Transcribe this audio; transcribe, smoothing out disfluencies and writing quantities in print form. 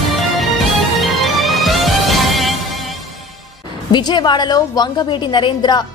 విజయవాడలో వంగవీటి నరేంద్ర